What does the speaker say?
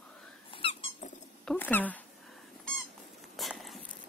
Uka.